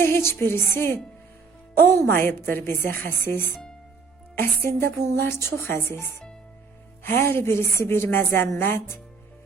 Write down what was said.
Heç birisi olmayıbdır bizə xəsis. Əslində bunlar çox əziz. Hər birisi bir məzəmmət.